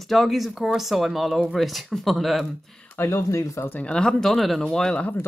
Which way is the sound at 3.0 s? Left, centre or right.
Left.